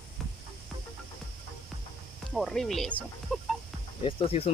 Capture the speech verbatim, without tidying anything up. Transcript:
Horrible eso. Esto sí es un